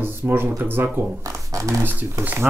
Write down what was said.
Можно как закон вывести, то есть.